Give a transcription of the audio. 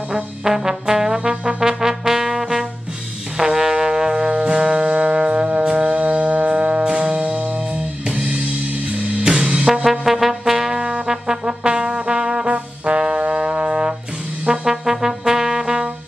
(no speech)